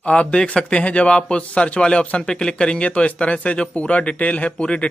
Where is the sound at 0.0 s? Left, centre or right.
Left.